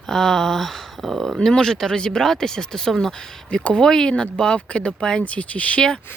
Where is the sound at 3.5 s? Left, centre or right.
Left.